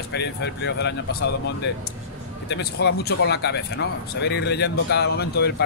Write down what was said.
Experiencia del playoff del año pasado, Monde, y también se juega mucho con la cabeza, ¿no? Saber ir leyendo cada momento del partido.